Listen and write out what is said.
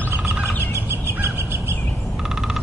(no speech)